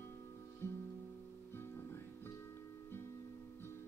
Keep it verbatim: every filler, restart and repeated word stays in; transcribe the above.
Voor mij.